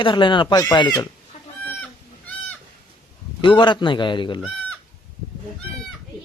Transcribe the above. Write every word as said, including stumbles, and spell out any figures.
धरलाय ना पाय पाय अलीकडं. हे उभा राहत नाही काय अलीकडलं?